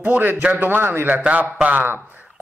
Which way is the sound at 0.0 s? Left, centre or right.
Right.